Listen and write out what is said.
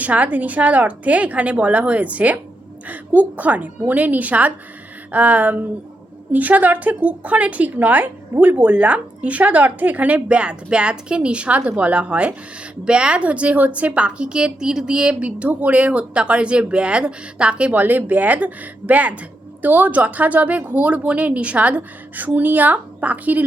নিষাদ, নিষাদ অর্থে এখানে বলা হয়েছে কুক্ষণে, বনে নিষাদ। নিষাদ অর্থে কুক্ষণে ঠিক নয়, ভুল বললাম। নিষাদ অর্থে এখানে ব্যাধ, ব্যাধকে নিষাদ বলা হয়। ব্যাধ যে হচ্ছে পাখিকে তীর দিয়ে বিদ্ধ করে হত্যা করে যে ব্যাধ, তাকে বলে ব্যাধ। ব্যাধ তো যথাযবে ঘোর বনে নিষাদ শুনিয়া পাখির।